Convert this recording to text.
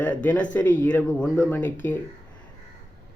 தினசரி இரவு 9 மணிக்கு.